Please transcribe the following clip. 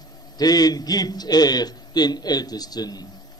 Den gibt er den Ältesten.